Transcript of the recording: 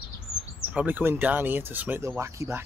They're probably coming down here to smoke the wacky back.